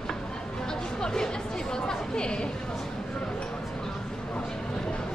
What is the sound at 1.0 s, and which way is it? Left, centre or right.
Chatter, centre.